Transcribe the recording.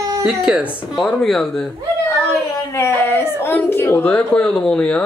İlk kez. Ağır mı geldi? Ay Enes, 10 kilo. Odaya koyalım onu ya.